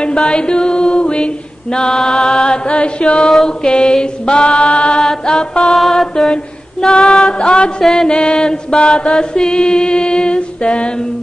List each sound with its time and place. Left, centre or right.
0.0 s mantra: left
3.4 s chant: centre
5.6 s mantra: centre
7.3 s chant: left
7.8 s mantra: centre
8.1 s chant: left